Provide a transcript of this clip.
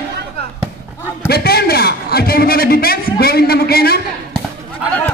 ಯತೇಂದ್ರ ಅಷ್ಟೇ ಡಿಫೆನ್ಸ್ ಗೋವಿಂದ ಮುಖೇನ.